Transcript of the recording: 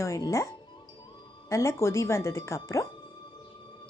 இல்லை. நல்லா கொதி வந்ததுக்கப்புறம்.